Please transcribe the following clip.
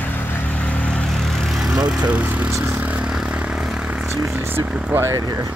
Motos, which is it's usually super quiet here.